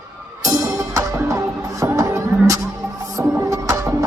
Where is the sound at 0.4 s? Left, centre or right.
Right.